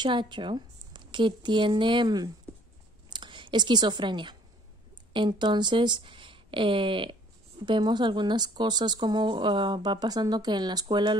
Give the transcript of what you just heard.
Muchacho que tiene esquizofrenia. Entonces, vemos algunas cosas como va pasando que en la escuela.